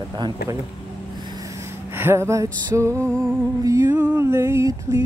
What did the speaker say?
Kantahan ko kayo. Have I told you lately?